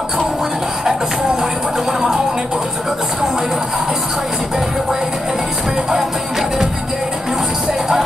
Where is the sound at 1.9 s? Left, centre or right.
Centre.